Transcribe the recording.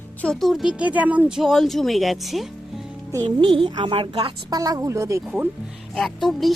চতুর্দিকে যেমন জল জমে গেছে, তেমনি আমার গাছপালাগুলো দেখুন, এত।